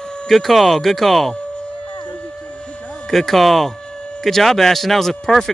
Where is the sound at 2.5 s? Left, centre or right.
Centre.